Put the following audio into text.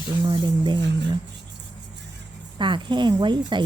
ตัวงอแดงๆเนาะ ตากแห้งไว้ใส่